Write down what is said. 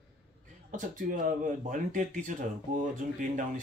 अच्छा, त्यो अब भलिन्टियर टिचरहरूको जुन पेन डाउन।